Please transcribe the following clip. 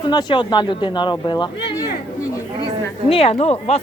Наче одна людина робила. Ні, різна. Ні, ну вас.